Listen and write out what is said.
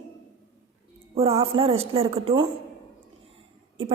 ஒரு 1/2 an hour ரெஸ்ட்டில் இருக்கட்டும். இப்போ.